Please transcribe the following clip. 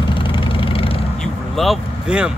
You love them.